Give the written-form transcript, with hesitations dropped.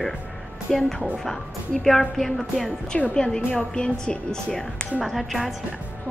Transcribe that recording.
编头发，一边编个辫子，这个辫子一定要编紧一些，先把它扎起来。